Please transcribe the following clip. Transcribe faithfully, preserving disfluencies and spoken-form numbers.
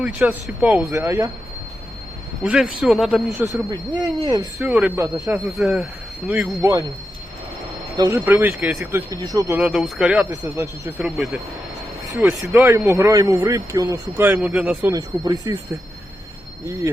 Час ще паузи, а я уже все, треба мені щось робити. Ні, ні, все, ребята, зараз уже, ну їх в баню. Та вже привичка, якщо хтось підійшов, то треба ускорятися, значить, щось робити. Все, сідаємо, граємо в рибки, воно шукаємо, де на сонечку присісти. І.